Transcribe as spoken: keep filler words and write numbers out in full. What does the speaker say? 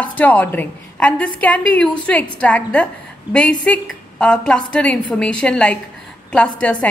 Cluster ordering, and this can be used to extract the basic uh, cluster information like cluster.